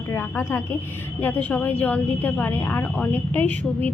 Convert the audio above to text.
রাখা থাকে যাতে সবাই জল দিতে পারে, আর অনেকটাই সুবিধা।